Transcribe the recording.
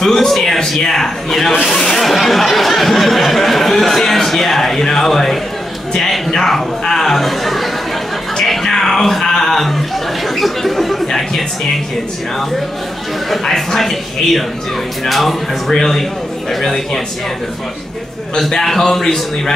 Food stamps, yeah, you know what I mean? Food stamps, yeah, you know, like, debt, no. Debt, no. Yeah, I can't stand kids, you know? I fucking hate them, dude, you know? I really can't stand them. I was back home recently, right?